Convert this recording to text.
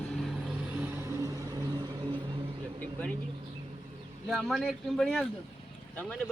Team બની ગઈ. એટલે અમને એક ટીમ બની આલ દો. તમને.